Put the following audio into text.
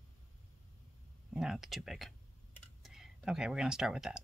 No, it's too big. Okay, we're going to start with that.